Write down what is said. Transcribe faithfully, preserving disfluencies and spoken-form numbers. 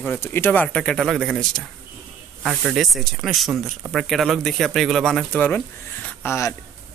করে। তো এটা আবার আরেকটা ক্যাটালগ দেখেন, এটা আরেকটা ড্রেস, এটা অনেক সুন্দর। আপনার ক্যাটালগ দেখে আপনি এগুলো বানাতে পারবেন। আর।